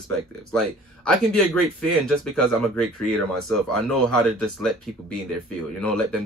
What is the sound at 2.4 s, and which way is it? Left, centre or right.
Speech, centre.